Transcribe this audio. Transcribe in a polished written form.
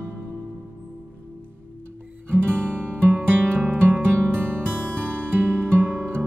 (no speech)